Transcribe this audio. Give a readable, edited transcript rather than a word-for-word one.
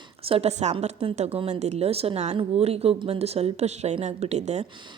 ಸ್ವಲ್ಪ ಸಾಂಬಾರು ತಂದು ತೊಗೊಂಬಂದಿದ್ಲು. ಸೊ ನಾನು ಊರಿಗೆ ಹೋಗಿ ಬಂದು ಸ್ವಲ್ಪ ಸ್ಟ್ರೈನ್ ಆಗಿಬಿಟ್ಟಿದ್ದೆ.